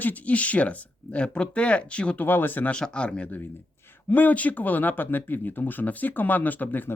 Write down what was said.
Значить, і ще раз про те, чи готувалася наша армія до війни. Ми очікували напад на півдні, тому що на всіх командно-штабних.